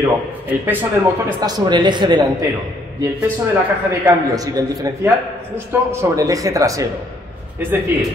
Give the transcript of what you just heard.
El peso del motor está sobre el eje delantero y el peso de la caja de cambios y del diferencial justo sobre el eje trasero. Es decir,